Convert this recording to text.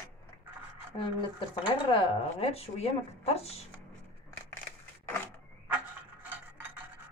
أنا درت غير شوية، ما كثرتش.